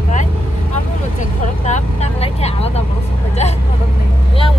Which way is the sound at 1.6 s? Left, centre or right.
Left.